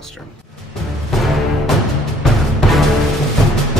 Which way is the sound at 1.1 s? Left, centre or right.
Centre.